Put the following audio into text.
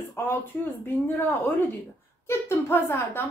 600, 1000 lira öyle değil. Gittim pazardan.